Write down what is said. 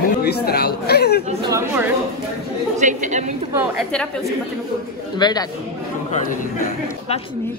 O estralo. Pelo amor. Gente, é muito bom. É terapêutico bater no cu. Verdade. Concordo, linda. Bate nele.